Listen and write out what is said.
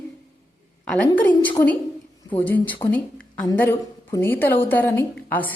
అలంకరించుకుని పూజించుకుని అందరూ పునీతులవుతారని.